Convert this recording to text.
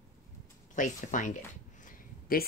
place to find it. This